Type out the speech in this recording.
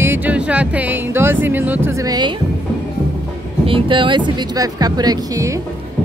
O vídeo já tem 12 minutos e meio. Então esse vídeo vai ficar por aqui.